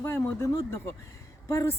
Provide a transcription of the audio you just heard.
Один одного пару.